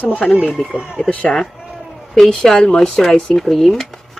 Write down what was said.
Sa mukha ng baby ko. Ito siya. Facial Moisturizing Cream.